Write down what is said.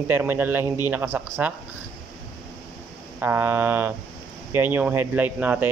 Terminal na hindi nakasaksak. Yan yung headlight natin.